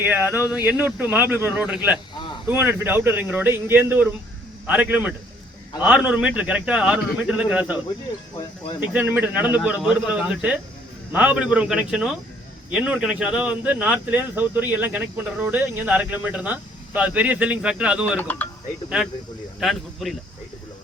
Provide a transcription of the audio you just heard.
அதாவது Ennore to Mahabalipuram road இருக்குல்ல, 200 feet outer ring road, இங்கேருந்து ஒரு அரை கிலோமீட்டர், 600 மீட்டர், கரெக்டாக 600 மீட்டர் தான் கிராஸ் ஆகுது. 600 மீட்டர் நடந்து போகிற தூரத்தில் வந்துட்டு மகாபலிபுரம் கனெக்ஷனும் எண்ணூர் கனெக்ஷன், அதாவது வந்து நார்த்லேருந்து சவுத் வரைக்கும் எல்லாம் கனெக்ட் பண்ணுற ரோடு இங்கேருந்து அரை கிலோமீட்டர் தான். ஸோ அது பெரிய செல்லிங் ஃபேக்டர், அதுவும் இருக்கும். டிரான்ஸ்போர்ட் புரியல.